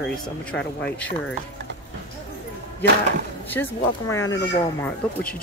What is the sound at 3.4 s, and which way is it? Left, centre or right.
Speech, centre.